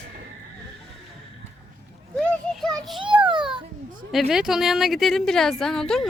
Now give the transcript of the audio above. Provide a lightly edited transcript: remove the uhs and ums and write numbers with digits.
Burası çalışıyor. Evet, onun yanına gidelim birazdan, olur mu?